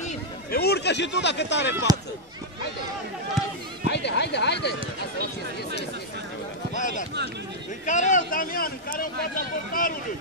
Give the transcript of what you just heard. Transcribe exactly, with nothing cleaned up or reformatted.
E urcă și tu dacă tare în față! Haide, haide, haide! Mai odată. În careu, Damian, în careu în fața portarului!